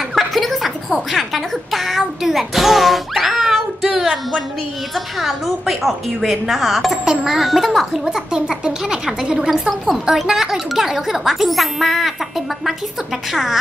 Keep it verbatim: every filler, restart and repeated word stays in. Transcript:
ปัดขึ้นก็คือ สามสิบหก หารกันก็คือ เก้า เดือน ท้องเก้าเดือนวันนี้จะพาลูกไปออกอีเวนต์นะคะ จัดเต็มมาก ไม่ต้องบอกคือรู้ว่าจัดเต็มจัดเต็มแค่ไหนถามใจเธอดูทั้งทรงผมเอยหน้าเอยทุกอย่างเลยก็คือแบบว่าจริงจังมากจัดเต็มมากๆที่สุดนะคะ